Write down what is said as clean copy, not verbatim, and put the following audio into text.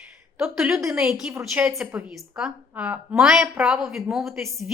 Тобто людина, якій вручається повістка, має право відмовитись.